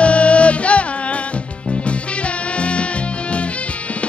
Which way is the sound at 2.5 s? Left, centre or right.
Left.